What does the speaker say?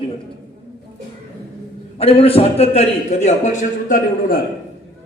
वाटतं. आणि म्हणून सातत्याने कधी अपक्ष सुद्धा निवडून आले.